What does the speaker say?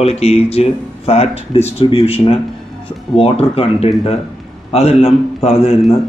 Age, fat ഡിസ്ട്രിബ്യൂഷന്, water content അതെല്ലാം പറഞ്ഞു തരുന്ന.